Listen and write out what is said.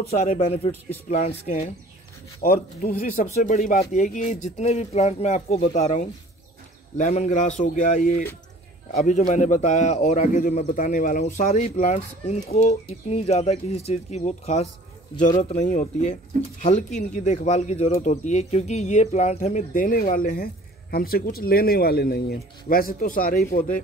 सारे बेनिफिट्स इस प्लांट्स के हैं। और दूसरी सबसे बड़ी बात यह है कि जितने भी प्लांट मैं आपको बता रहा हूँ, लेमन ग्रास हो गया, ये अभी जो मैंने बताया और आगे जो मैं बताने वाला हूँ, सारे ही प्लांट्स, इनको इतनी ज़्यादा किसी चीज़ की बहुत ख़ास ज़रूरत नहीं होती है, हल्की इनकी देखभाल की ज़रूरत होती है, क्योंकि ये प्लांट हमें देने वाले हैं, हमसे कुछ लेने वाले नहीं हैं। वैसे तो सारे ही पौधे।